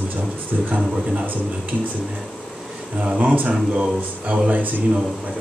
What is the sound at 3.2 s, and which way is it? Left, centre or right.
Speech, right.